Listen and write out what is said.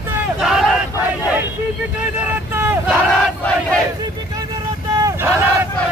झालाच पाहिजे. सीपी कायदा रद्द झालाच पाहिजे. सीपी कायदा रद्द झालाच.